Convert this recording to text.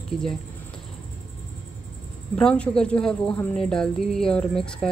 की जाए। Brown sugar जो है वो हमने डाल दी हुई है और मिक्स कर।